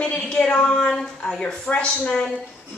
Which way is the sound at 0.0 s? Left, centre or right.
Left.